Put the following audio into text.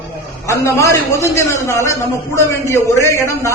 அந்த மாதிரி ஒதுங்கினதுனால நம்ம கூட வேண்டிய ஒரே இடம்.